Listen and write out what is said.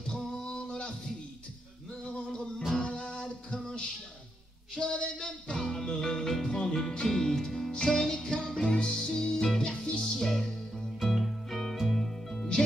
Prendre la fuite, me rendre malade comme un chien. Je vais même pas me prendre une cuite, ce n'est qu'un blues superficiel.